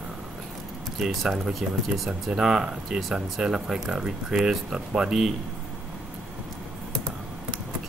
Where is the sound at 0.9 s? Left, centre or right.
Centre.